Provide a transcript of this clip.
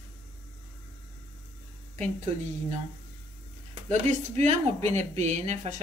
Pentolino. Lo distribuiamo bene bene, facciamo.